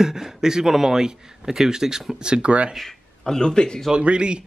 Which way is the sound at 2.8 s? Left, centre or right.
Centre.